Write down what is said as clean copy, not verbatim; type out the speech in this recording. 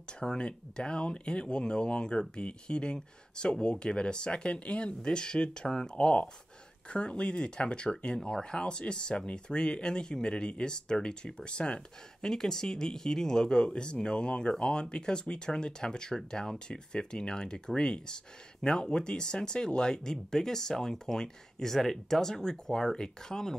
Turn it down and it will no longer be heating. So we'll give it a second and this should turn off. Currently, the temperature in our house is 73 and the humidity is 32%. And you can see the heating logo is no longer on because we turned the temperature down to 59 degrees. Now, with the Sensi Lite, the biggest selling point is that it doesn't require a common